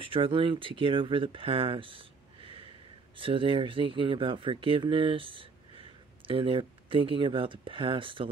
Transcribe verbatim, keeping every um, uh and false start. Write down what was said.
Struggling to get over the past. So they are thinking about forgiveness, and they're thinking about the past a